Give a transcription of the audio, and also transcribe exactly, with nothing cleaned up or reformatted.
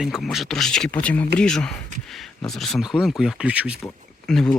Може, трошечки потім обріжу. На зараз на хвилинку я включусь, бо не вилазить.